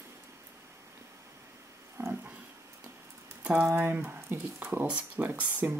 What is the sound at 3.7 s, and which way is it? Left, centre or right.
Speech, right.